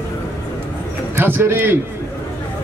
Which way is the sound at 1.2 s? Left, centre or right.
Right.